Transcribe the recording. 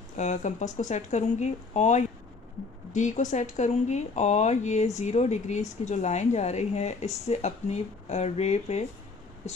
Compass को set करूँगी और डी को सेट करूँगी और ये 0 डिग्रीज़ की जो लाइन जा रही है इससे अपनी रे पे।